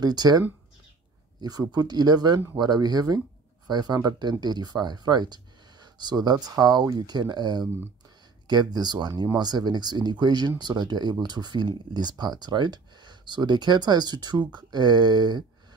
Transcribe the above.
310. If we put 11, what are we having? 535, right? So that's how you can get this one. You must have an equation so that you're able to fill this part, right? So Decatur has to took